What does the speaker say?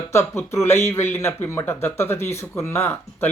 దత్తపుత్రులై వెళ్ళిన పిమ్మట దత్తత తీసుకున్న.